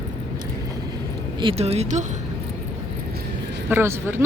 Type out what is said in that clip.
Іду, іду. Розверну.